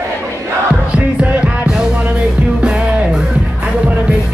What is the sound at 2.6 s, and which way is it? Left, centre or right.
Music, centre.